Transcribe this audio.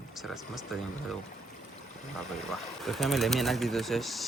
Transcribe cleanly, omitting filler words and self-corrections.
સરસ મસ્ત એમ છે. વાહ ભાઈ વાહ. તો ફેમિલી, મેં નાખી દીધો છે.